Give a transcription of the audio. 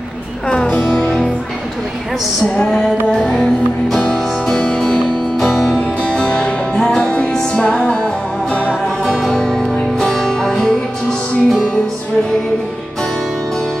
Until the camera. Sad eyes, unhappy smile. I hate to see you this way.